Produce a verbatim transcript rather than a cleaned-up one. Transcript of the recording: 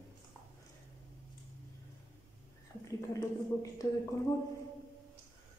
Vamos a aplicarle otro poquito de color.